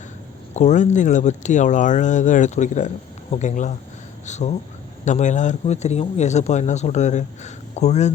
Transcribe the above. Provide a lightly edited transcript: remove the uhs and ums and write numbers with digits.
குழந்தைங்களை பற்றி அவ்வளோ அழகாக எடுத்துரைக்கிறாரு. ஓகேங்களா? ஸோ நம்ம எல்லாருக்குமே தெரியும் ஏசப்பா என்ன சொல்கிறாரு?